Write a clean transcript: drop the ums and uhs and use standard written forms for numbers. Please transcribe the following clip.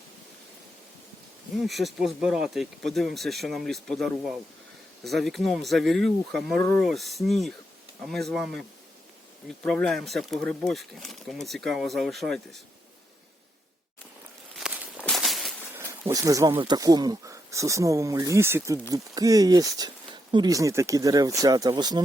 Ну, щось позбирати, подивимося, що нам ліс подарував. За вікном завірюха, мороз, сніг. А ми з вами відправляємося по грибочки. Кому цікаво, залишайтесь. Ось ми з вами в такому сосновому лісі, тут дубки є, ну, різні такі деревцята. В основному